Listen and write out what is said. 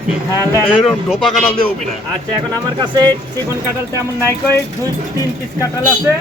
হ্যাঁ, এরকম ঢোপা কাঁঠাল দিয়ে হবি না। আচ্ছা, এখন আমার কাছে চিকন কাঁঠাল তেমন নাই, কই 2-3 পিস কাঁঠাল আছে।